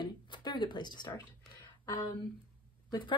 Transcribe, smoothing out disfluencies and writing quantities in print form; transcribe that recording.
Very good place to start. With